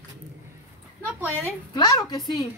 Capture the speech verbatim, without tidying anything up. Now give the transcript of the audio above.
No puede. Claro que sí.